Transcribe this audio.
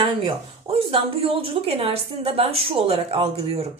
Gelmiyor. O yüzden bu yolculuk enerjisini de ben şu olarak algılıyorum.